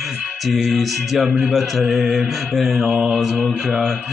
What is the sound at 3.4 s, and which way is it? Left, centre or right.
Mantra, centre.